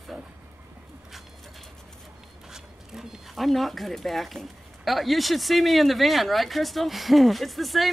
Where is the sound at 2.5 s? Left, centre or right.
Centre.